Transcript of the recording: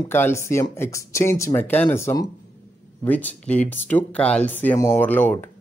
Calcium exchange mechanism, which leads to calcium overload.